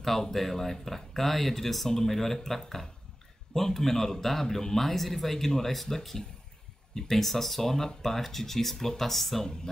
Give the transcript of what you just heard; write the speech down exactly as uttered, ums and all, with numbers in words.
Dela é para cá e a direção do melhor é para cá. Quanto menor o W, mais ele vai ignorar isso daqui e pensar só na parte de explotação, né?